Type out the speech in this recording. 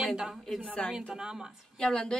Es una herramienta nada más. Y hablando